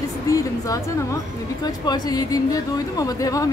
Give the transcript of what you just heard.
Değilim zaten ama birkaç parça yediğimde doydum ama devam.